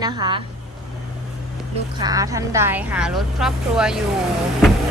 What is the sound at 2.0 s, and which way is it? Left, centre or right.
A woman's voice, centre.